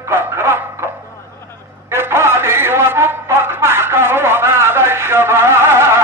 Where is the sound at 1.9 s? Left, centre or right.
Right.